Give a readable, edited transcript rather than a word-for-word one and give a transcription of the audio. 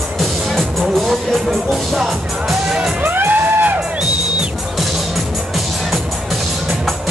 Colombia, hijo de puta.